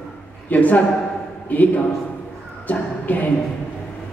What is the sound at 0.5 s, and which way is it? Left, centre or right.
A man's voice, left.